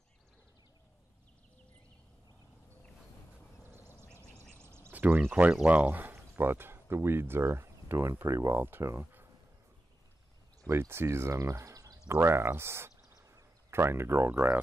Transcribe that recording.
It's doing quite well, but the weeds are doing pretty well too. Late season grass, trying to grow grass.